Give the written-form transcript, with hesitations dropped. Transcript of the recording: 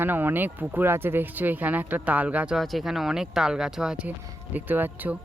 এখানে অনেক পুকুর আছে দেখছো, এখানে একটা তাল গাছও আছে, এখানে অনেক তাল গাছও আছে দেখতে পাচ্ছ।